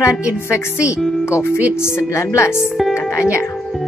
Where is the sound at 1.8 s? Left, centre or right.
Left.